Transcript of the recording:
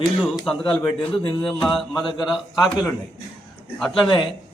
వీళ్ళు సంతకాలు పెట్టిండ్రు. దీని మా దగ్గర కాపీలు ఉన్నాయి. అట్లనే.